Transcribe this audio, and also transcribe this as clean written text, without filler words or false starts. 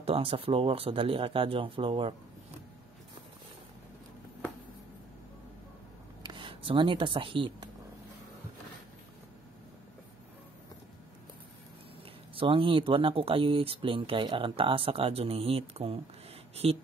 Ang sa flow work, so dali ra kadyo ang flow work. So nganita sa heat. So ang heat, wa na ko kayo i-explain kay aron taasa kadyo ning heat. Kung heat.